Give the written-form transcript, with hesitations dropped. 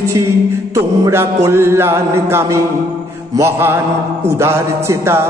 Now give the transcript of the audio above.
তোমরা কল্যাণকামী, মহান উদার চেতা।